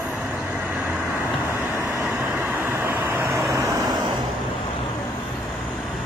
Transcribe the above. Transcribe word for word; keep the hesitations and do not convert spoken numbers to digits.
(no speech)